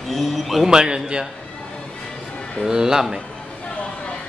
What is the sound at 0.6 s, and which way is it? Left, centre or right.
Speech, centre.